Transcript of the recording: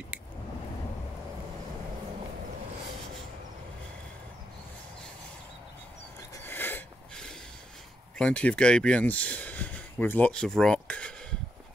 Plenty of gabions with lots of rock.